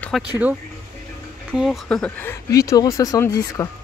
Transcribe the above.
3 kilos pour 8,70 € quoi.